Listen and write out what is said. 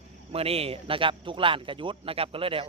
มื้อนี้นะครับ ทุกร้านก็หยุดนะครับ ก็เลยได้